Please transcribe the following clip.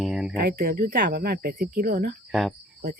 นครับ ไกลเติบอยู่จ้าประมาณ80 กิโลเนาะ ครับ กว่า